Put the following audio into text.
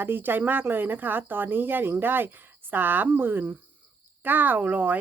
ดีใจมากเลยนะคะ ตอนนี้ย่าหนิงได้39,000